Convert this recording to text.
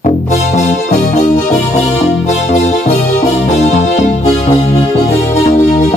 (no speech)